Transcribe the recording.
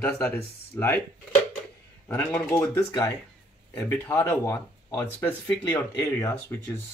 Dust that is light. And I'm going to go with this guy, a bit harder one, or specifically on areas which is